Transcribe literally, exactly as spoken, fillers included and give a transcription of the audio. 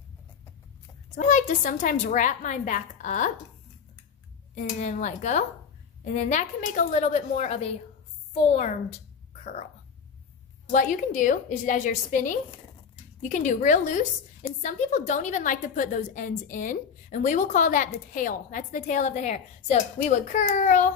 So I like to sometimes wrap mine back up and then let go. And then that can make a little bit more of a formed curl. What you can do is as you're spinning, you can do real loose, and some people don't even like to put those ends in, and we will call that the tail. That's the tail of the hair. So we would curl.